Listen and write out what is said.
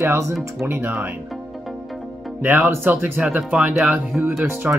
2029. Now the Celtics have to find out who their starting